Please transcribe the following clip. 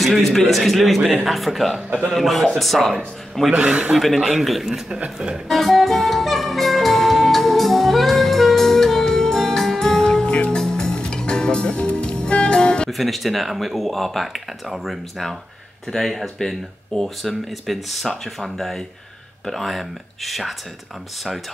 It's because Louis has been in Africa in hot sun, and we've been in England. We finished dinner and we all are back at our rooms now. Today has been awesome. It's been such a fun day, but I am shattered. I'm so tired.